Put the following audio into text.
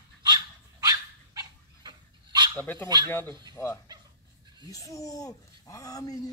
Também estamos vendo, ó. Isso! Ah, menino!